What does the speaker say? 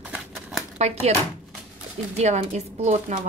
Пакет сделан из плотного